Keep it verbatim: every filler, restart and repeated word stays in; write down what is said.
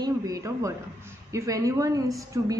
Weight of water. If anyone is to be